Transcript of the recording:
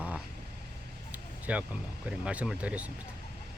제가 아까 뭐 그래 말씀을 드렸습니다.